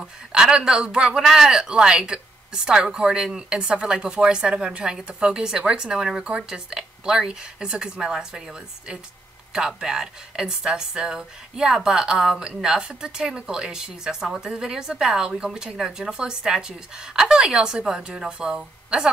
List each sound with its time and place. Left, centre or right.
0.0 s speech: centre
9.5 s speech: centre